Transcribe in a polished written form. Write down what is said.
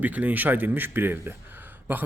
Kubiklə inşa edilmiş bir evdir. Baxın.